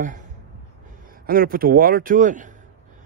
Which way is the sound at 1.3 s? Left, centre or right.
Right.